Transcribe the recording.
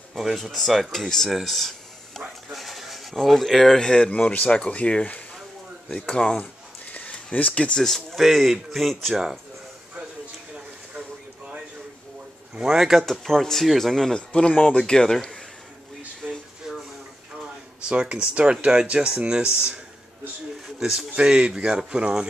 Well, there's what the side case says. Old Airhead motorcycle here, they call it. This gets this fade paint job. Why I got the parts here is I'm going to put them all together so I can start digesting this fade we got to put on.